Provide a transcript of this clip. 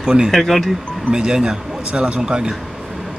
Nih mejanya, saya langsung kaget.